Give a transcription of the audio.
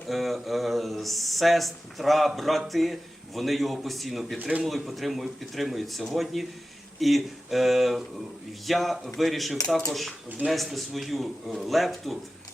Сестра, брати, вони його постійно підтримували, підтримують сьогодні. І я вирішив також внести свою лепту.